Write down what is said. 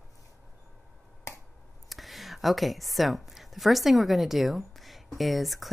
Okay, so the first thing we're going to do is click